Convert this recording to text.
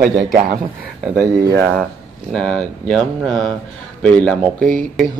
Hơi nhạy cảm, tại vì nhóm vì là một cái.